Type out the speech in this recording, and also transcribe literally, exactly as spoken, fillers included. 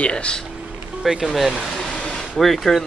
Yes. Break 'em in. We're currently.